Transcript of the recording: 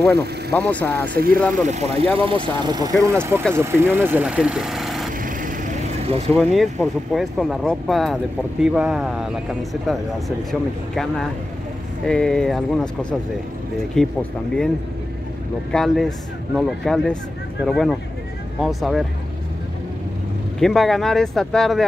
Bueno, vamos a seguir dándole por allá, vamos a recoger unas pocas opiniones de la gente. Los souvenirs, por supuesto, la ropa deportiva, la camiseta de la selección mexicana, algunas cosas de equipos también, locales, no locales, pero bueno, vamos a ver. ¿Quién va a ganar esta tarde?